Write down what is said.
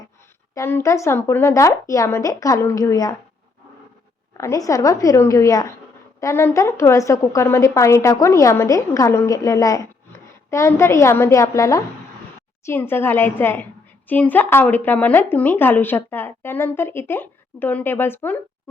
त्यानंतर संपूर्ण डाळ यामध्ये घालून घेऊया आणि सर्व फिरून घेऊया. त्यानंतर थोडंसं कुकरमध्ये पाणी टाकून यामध्ये घालून घेतलेलं आहे. त्यानंतर यामध्ये आपल्याला चिंच घालायचं आहे. चिंच आवडीप्रमाणे तुम्ही घालू शकता. त्यानंतर इथे 2 टेबलस्पून.